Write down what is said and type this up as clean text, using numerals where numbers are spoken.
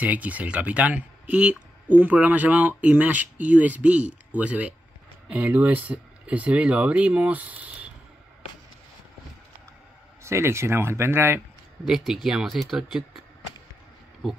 X el Capitán y un programa llamado Image USB. El USB lo abrimos, seleccionamos el pendrive, destiqueamos esto, check.